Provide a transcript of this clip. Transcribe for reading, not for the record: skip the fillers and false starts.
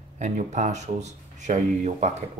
And your partials show you your bucket.